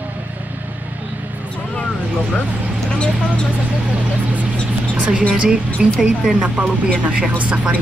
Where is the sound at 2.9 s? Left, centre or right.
Centre.